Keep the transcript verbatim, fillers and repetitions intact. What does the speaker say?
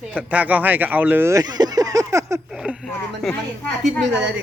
ถ้าถ้าก็ให้ก็เอาเลย วันนี้มันมันอาทิตย์หนึงอะไร